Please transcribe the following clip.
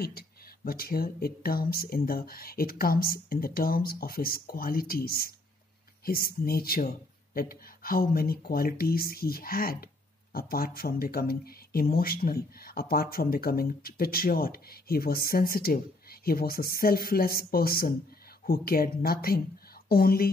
But here it comes in the terms of his qualities, his nature, that how many qualities he had. Apart from becoming emotional, apart from becoming patriot, he was sensitive. He was a selfless person who cared nothing, only.